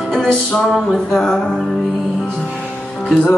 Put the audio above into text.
In this song without a reason, 'cause